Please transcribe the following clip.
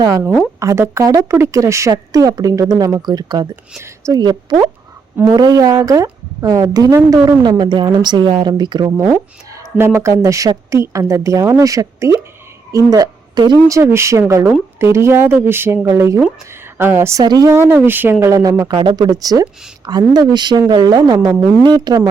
இருந்தாலும் அதை கடைப்பிடிக்கிற சக்தி அப்படின்றது நமக்கு இருக்காது. ஸோ எப்போ முறையாக தினந்தோறும் நம்ம தியானம் செய்ய ஆரம்பிக்கிறோமோ, நமக்கு அந்த சக்தி, அந்த தியான சக்தி, இந்த தெரிஞ்ச விஷயங்களும் தெரியாத விஷயங்களையும் சரியான விஷயங்களை நம்ம கடைப்பிடிச்சு அந்த விஷயங்களில் நம்ம முன்னேற்றம்.